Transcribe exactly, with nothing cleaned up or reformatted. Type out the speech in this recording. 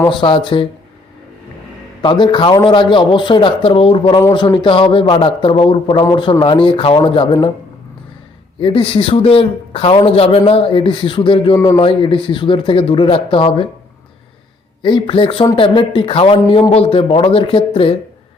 সমস্যা আছে, তাদের খাওয়ানোর আগে অবশ্যই ডাক্তারবাবুর পরামর্শ নিতে হবে বা ডাক্তারবাবুর পরামর্শ না নিয়ে খাওয়ানো যাবে না। এটি শিশুদের খাওয়ানো যাবে না, এটি শিশুদের জন্য নয়, এটি শিশুদের থেকে দূরে রাখতে হবে। এই ফ্লেক্সন ট্যাবলেটটি খাওয়ার নিয়ম বলতে বড়দের ক্ষেত্রে।